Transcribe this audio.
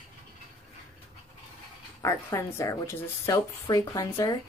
Our cleanser, which is a soap-free cleanser.